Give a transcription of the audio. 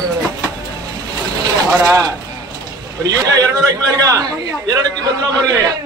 ஒரு யூரியா 200 ரூபாய்க்கு மேல இருக்கா? 210 ரூபா போடுது.